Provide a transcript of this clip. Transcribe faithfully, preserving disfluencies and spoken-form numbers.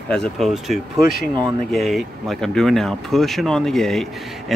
as opposed to pushing on the gate like I'm doing now, pushing on the gate. And